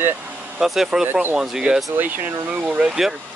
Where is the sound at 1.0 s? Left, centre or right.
Right.